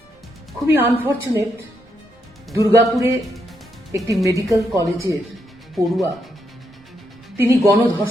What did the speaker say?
খুবই আনফর্চুনেট, দুর্গাপুরে একটি মেডিকেল কলেজের পড়ুয়া তিনি।